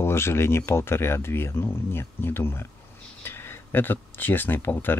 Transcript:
Положили не полторы, а две. Ну, нет, не думаю. Этот честный полторы.